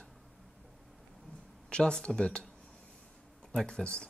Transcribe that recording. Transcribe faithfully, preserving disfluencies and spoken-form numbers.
Just a bit, like this.